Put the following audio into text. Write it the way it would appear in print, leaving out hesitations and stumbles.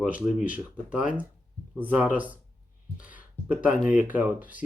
Найважливіших питань зараз. Питання, яке от всі